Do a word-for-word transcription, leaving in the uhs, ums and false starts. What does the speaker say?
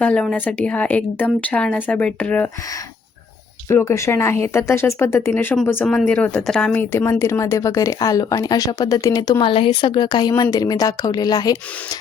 घालवण्यासाठी हा एकदम छान असा बेटर लोकेशन आहे. तर तशाच पद्धतीने शंभूचं मंदिर होतं, तर आम्ही इथे मंदिरमध्ये वगैरे आलो आणि अशा पद्धतीने तुम्हाला हे सगळं काही मंदिर मी दाखवलेलं आहे.